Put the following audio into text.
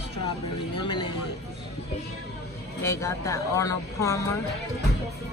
Strawberry lemonade. They got that Arnold Palmer.